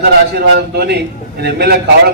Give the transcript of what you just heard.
ఆశీర్వాదంతో నేను ఎమ్మెల్యే కావడం.